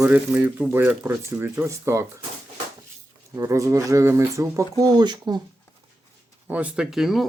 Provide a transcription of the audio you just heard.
Алгоритми Ютуба як працюють. Ось так. Розложили ми цю упаковочку. Ось такий. Ну,